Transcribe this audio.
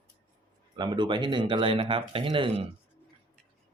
เรามาดูใบที่หนึ่งกันเลยนะครับใบที่หนึ่ง